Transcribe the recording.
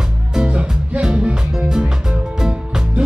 So can we?